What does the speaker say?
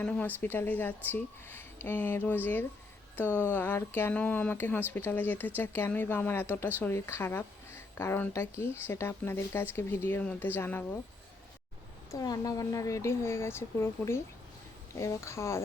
হসপিটালে যাচ্ছি রোজের, তো আর কেন আমাকে হসপিটালে যেতে হচ্ছে, আর কেনই বা আমার এতটা শরীর খারাপ, কারণটা কি সেটা আপনাদেরকে আজকে ভিডিওর মধ্যে জানাবো। তো রান্না বান্না রেডি হয়ে গেছে পুরোপুরি, এবার খাওয়া।